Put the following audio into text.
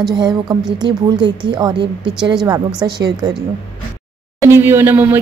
जो है वो कम्प्लीटली भूल गई थी और ये पिक्चर है जो मैं आप लोगों के साथ शेयर कर रही हूँ। बनी हुई हो ना मम्मा।